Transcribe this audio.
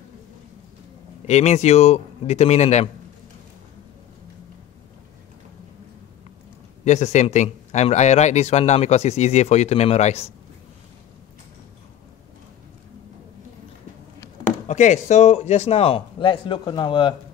It means you determinant them. Just the same thing. I write this one down because it's easier for you to memorize. Okay, so just now, let's look on our